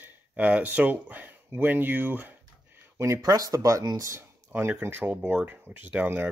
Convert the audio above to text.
So when you press the buttons on your control board, which is down there,